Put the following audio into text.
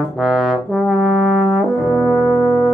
(no speech)